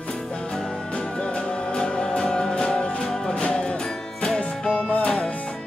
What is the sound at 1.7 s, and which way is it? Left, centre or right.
Music, left.